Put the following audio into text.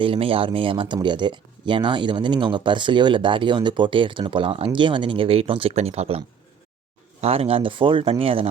யாருமே ஏமாற்ற முடியாது. ஏன்னா இது வந்து நீங்கள் உங்கள் பர்ஸ்லேயோ இல்லை பேக்லேயோ வந்து போட்டே எடுத்துன்னு போகலாம். அங்கேயே வந்து நீங்கள் வெயிட்டும் செக் பண்ணி பார்க்கலாம். பாருங்கள், அந்த ஃபோல்ட் பண்ணி அதை.